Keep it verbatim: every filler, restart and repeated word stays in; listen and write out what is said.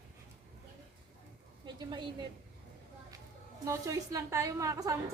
Medyo mainit. No choice lang tayo mga kasama.